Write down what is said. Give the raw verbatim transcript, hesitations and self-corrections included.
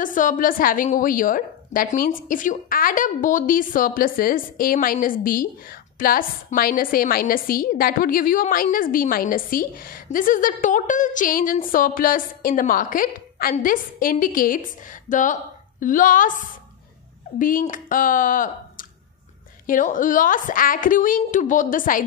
The surplus having over here. That means if you add up both these surpluses, A minus B plus minus A minus C, that would give you a minus B minus C. This is the total change in surplus in the market, and this indicates the loss being, uh, you know, loss accruing to both the sides.